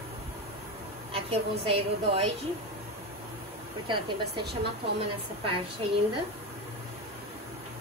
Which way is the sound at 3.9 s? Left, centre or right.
Centre.